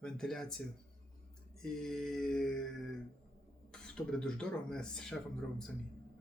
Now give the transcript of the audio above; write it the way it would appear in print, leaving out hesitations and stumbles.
Вентиляція. І то буде дуже дорого, ми з шефом зробимо самі.